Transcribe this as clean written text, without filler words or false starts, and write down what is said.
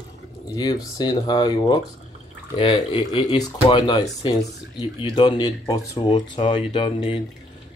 You've seen how it works. Yeah, it is quite nice since you don't need bottled water, you don't need